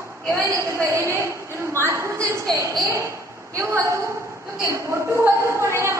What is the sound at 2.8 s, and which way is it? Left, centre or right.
Speech, right.